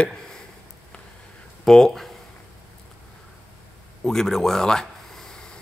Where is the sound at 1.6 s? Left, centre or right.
Centre.